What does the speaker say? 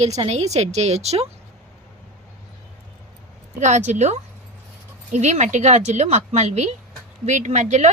అనేవి సెట్ చేయొచ్చు. గాజులు ఇవి మట్టి గాజులు మక్మల్వి. వీటి మధ్యలో